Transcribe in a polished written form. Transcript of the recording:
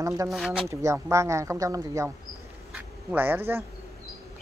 550 vòng, 3050 vòng. Cũng lẹ đó chứ.